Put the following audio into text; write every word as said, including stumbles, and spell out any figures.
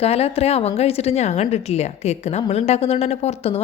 കാലം അത്രയും അവൻ കഴിച്ചിട്ട് ഞാൻ കണ്ടിട്ടില്ല. കേക്ക് നമ്മൾ ഉണ്ടാക്കുന്നതുകൊണ്ട് തന്നെ പുറത്തുനിന്ന്.